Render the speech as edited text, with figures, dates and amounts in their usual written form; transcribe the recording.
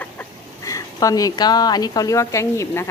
ตอนนี้ก็อันนี้เขาเรียกว่าแกงหยิบนะคะ